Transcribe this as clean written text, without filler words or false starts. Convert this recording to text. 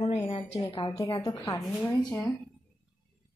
কোনো এনার্জি নেই, কাল থেকে এত খাটনি হয়েছে।